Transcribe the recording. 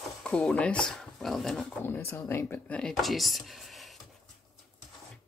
Corners. Well, they're not corners, are they? But they're edges.